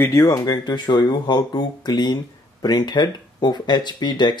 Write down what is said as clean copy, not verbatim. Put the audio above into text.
Video I'm going to show you how to clean printhead of HP